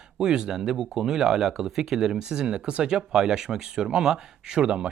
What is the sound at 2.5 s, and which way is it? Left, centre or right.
Speech, right.